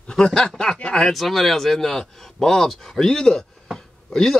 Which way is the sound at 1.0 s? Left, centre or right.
Centre.